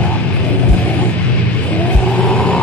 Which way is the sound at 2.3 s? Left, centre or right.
Centre.